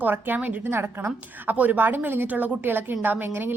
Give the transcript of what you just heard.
കുറയ്ക്കാൻ വേണ്ടിയിട്ട് നടക്കണം. അപ്പോൾ ഒരുപാട് മെലിഞ്ഞിട്ടുള്ള കുട്ടികളൊക്കെ ഉണ്ടാവും. എങ്ങനെയെങ്കിലും.